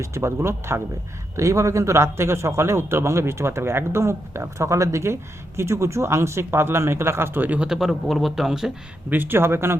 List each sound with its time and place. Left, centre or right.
0.0 s a man's voice: right
1.4 s a man's voice: right
7.7 s speech: centre
9.0 s a man's voice: right